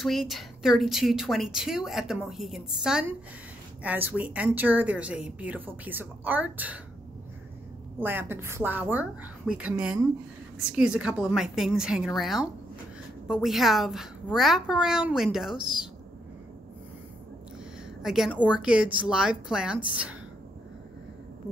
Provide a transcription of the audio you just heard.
Suite 3222 at the Mohegan Sun. As we enter, there's a beautiful piece of art, lamp and flower. We come in, excuse a couple of my things hanging around, but we have wraparound windows. Again, orchids, live plants.